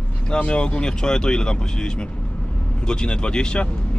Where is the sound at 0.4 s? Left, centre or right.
Left.